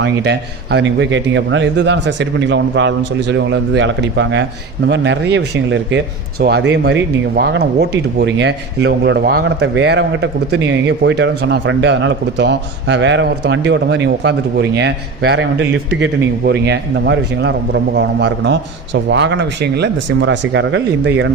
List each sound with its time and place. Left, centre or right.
0.0 s a man's voice: right